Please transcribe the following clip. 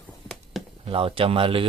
เราจะมารื้อ